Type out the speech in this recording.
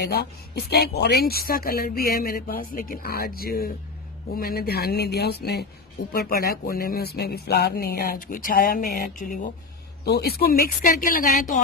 आएगा। इसका एक ऑरेंज सा कलर भी है मेरे पास, लेकिन आज वो मैंने ध्यान नहीं दिया, उसमें ऊपर पड़ा है कोने में, उसमें भी फ्लावर नहीं है आज, कोई छाया में है एक्चुअली वो। तो इसको मिक्स करके लगाएं तो।